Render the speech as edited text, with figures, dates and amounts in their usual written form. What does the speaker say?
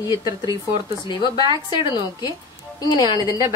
ഈ ഇത്ര 3/4 sleeve. Back side നോക്കി ഇങ്ങനെയാണ് ഇതിന്റെ.